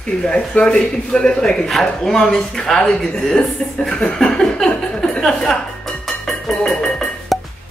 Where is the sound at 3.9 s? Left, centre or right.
Centre.